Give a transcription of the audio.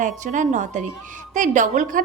একজনের 9 তারিখ, তাই ডবল।